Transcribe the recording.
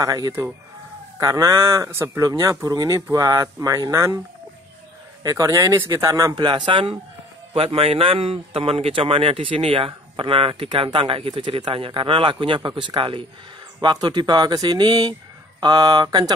Kayak gitu. Karena sebelumnya burung ini buat mainan, ekornya ini sekitar 16-an, buat mainan teman kicaumania di sini ya, pernah digantang kayak gitu ceritanya, karena lagunya bagus sekali. Waktu dibawa ke sini kenceng.